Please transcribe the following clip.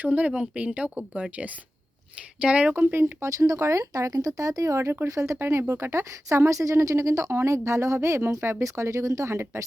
সুন্দর এবং প্রিন্টটাও খুব গর্জিয়াস। যারা এরকম প্রিন্ট পছন্দ করেন তারা কিন্তু তাড়াতাড়ি অর্ডার করে ফেলতে পারেন। এই বোরকাটা সামার সিজনের জন্য কিন্তু অনেক ভালো হবে এবং ফ্যাব্রিক্স কোয়ালিটি কিন্তু 100%।